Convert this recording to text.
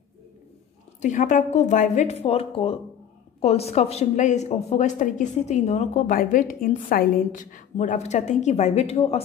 तो यहाँ पर आपको vibrate for calls का ऑप्शन मिला, ये ऑफ होगा इस तरीके से। तो इन दोनों को vibrate in silent mode, आप चाहते हैं कि वाइब्रेट हो और